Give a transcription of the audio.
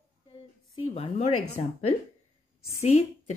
See one more example. C3.